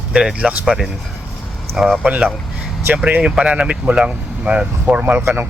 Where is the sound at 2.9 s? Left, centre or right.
Right.